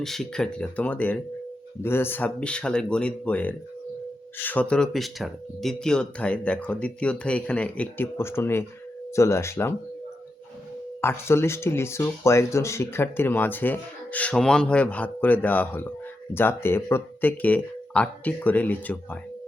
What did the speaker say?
শিক্ষার্থীরা, তোমাদের 2026 সালের গণিত বইয়ের 17 পৃষ্ঠার দ্বিতীয় অধ্যায় দেখো। দ্বিতীয় অধ্যায় এখানে একটি প্রশ্ন নিয়ে চলে আসলাম। 48টি লিচু কয়েকজন শিক্ষার্থীর মাঝে সমানভাবে ভাগ করে দেওয়া হলো, যাতে প্রত্যেকে 8টি করে লিচু পায়।